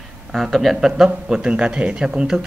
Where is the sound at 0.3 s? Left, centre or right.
Centre.